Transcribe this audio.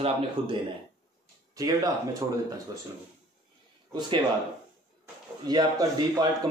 आपने खुद देना है, ठीक है बेटा। मैं छोड़ देता हूँ इस क्वेश्चन को। उसके बाद ये आपका डी पार्ट।